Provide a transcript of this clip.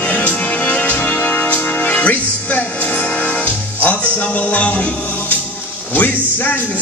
Respect all summer long. We sang.